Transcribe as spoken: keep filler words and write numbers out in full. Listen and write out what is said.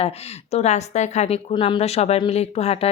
তো রাস্তায় খানিকক্ষণ আমরা সবাই মিলে একটু হাঁটা।